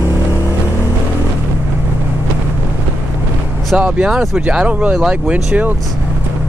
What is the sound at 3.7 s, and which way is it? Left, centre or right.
Speech, centre.